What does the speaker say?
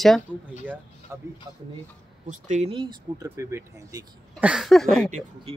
तो भैया अभी अपने पुश्तैनी स्कूटर पे बैठे हैं, देखिए लाइटें फूटी।